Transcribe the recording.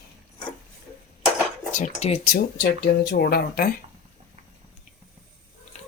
ചട്ടി വെച്ചു. ചട്ടി ഒന്ന് ചൂടാവട്ടെ.